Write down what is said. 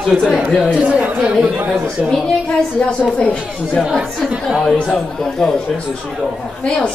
就这两天而已。就这两天而已。明天开始收。明天开始要收费。是这样吗？是的。好，以上广告纯属虚构哈。没有。